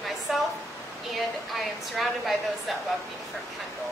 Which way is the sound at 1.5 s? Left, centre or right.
Centre.